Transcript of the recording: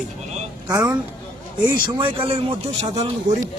কারণ এই সময়কালের মধ্যে সাধারণ গরিব।